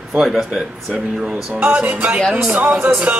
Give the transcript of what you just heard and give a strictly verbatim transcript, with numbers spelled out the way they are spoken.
I feel like that's that seven-year-old song or something. Yeah, I don't really fuck with this.